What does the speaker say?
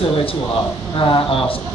社会处哈，那。